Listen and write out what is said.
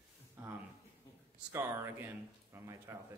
Scar, again, from my childhood.